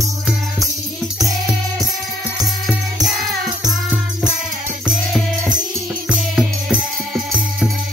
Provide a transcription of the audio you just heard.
कुरड़ी तेरे या खांदे जेरी मेरे।